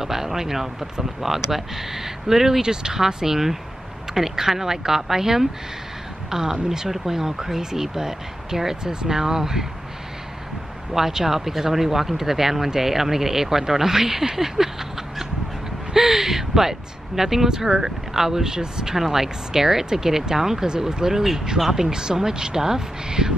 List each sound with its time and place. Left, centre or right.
0.0 s speech: centre
2.6 s speech: right
10.9 s speech: centre
18.9 s speech: centre
20.6 s speech: right